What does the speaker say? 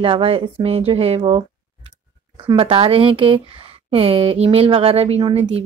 अलावा इसमें जो है वो बता रहे हैं कि ईमेल वगैरह भी इन्होंने दी।